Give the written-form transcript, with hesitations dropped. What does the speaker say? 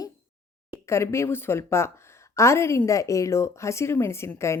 ಕರಿಬೇವು ಸ್ವಲ್ಪ, 6ರಿಂದ 7 ಹಸಿರು ಮೆಣಸಿನಕಾಯಿ.